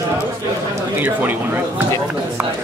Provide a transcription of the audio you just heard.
I think you're 41, right? Yeah.